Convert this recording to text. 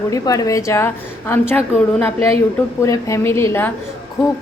गुढीपाडव्याच्या आमच्याकडून आपल्या यूट्यूब पुरे फॅमिलीला खूप.